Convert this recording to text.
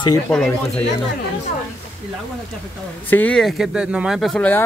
Sí, por lo visto se llena. ¿Y el agua es la que ha afectado? Sí, es que nomás empezó la